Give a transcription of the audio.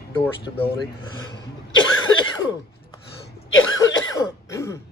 Door stability.